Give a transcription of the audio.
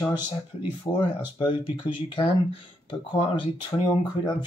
Charge separately for it, I suppose, because you can, but quite honestly, 21 quid, I'm